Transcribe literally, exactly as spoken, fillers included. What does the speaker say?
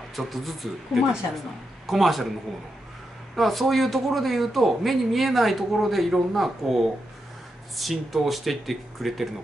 ちょっとずつ出てきました。コマーシャルの。コマーシャルの方の。だからそういうところで言うと、目に見えないところでいろんなこう浸透していってくれてるの。